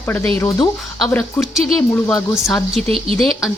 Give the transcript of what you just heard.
ಪಡದೇ ಇರೋದು ಅವರ ಕುರ್ಚಿಗೆ ಮುಳುವಾಗೋ ಸಾಧ್ಯತೆ ಇದೆ ಅಂತ.